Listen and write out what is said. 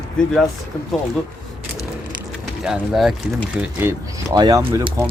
Biraz sıkıntı oldu. Yani dayak yedim şöyle şu ayağım böyle.